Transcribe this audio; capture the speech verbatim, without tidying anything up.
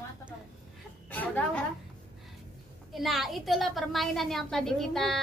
Udah, udah. Nah, itulah permainan yang tadi kita.